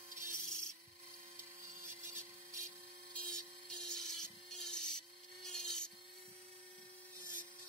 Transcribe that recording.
(no speech)